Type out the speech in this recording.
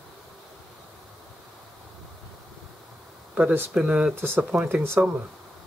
But it's been a disappointing summer.